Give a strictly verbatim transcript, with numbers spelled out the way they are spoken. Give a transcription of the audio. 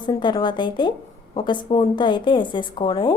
తర్వాత అయితే ఒక స్పూన్తో అయితే వేసేసుకోవడమే.